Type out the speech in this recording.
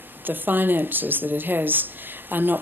The finances that it has are not.